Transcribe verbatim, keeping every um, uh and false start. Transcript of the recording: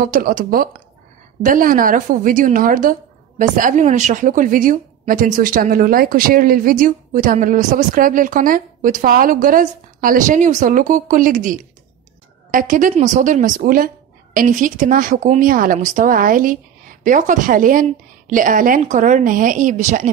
نقابة الأطباء؟ ده اللي هنعرفه في فيديو النهاردة. بس قبل ما نشرح لكم الفيديو ما تنسوش تعملوا like و share للفيديو وتعملوا subscribe للقناة وتفعلوا الجرس علشان يوصل لكم كل جديد. أكدت مصادر مسؤولة إن في اجتماع حكومي على مستوى عالي بيعقد حاليا لإعلان قرار نهائي بشأن.